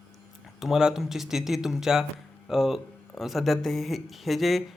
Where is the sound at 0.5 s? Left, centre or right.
Centre.